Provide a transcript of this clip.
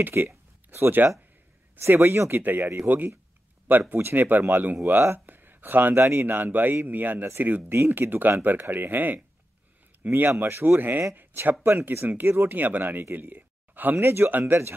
के सोचा सेवइयों की तैयारी होगी, पर पूछने पर मालूम हुआ खानदानी नानबाई मियां नसीरुद्दीन की दुकान पर खड़े हैं। मियां मशहूर हैं 56 किस्म की रोटियां बनाने के लिए। हमने जो अंदर।